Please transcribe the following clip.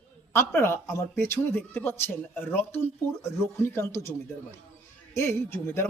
আপনারা আমার পেছনে দেখতে পাচ্ছেন রতনপুর রজনীকান্ত জমিদার বাড়ি। এই জমিদার।